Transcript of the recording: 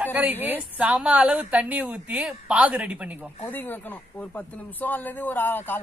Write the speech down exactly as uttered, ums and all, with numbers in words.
சர்க்கரைக்கு சம அளவு தண்ணி ஊத்தி பாகு ரெடி பண்ணிக்கோ. கொதிக்க வைக்கணும் ஒரு பத்து நிமிஷம் அல்லது ஒரு கால்.